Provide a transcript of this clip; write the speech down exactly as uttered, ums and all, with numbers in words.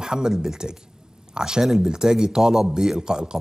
محمد البلتاجي، عشان البلتاجي طالب بإلقاء القبض.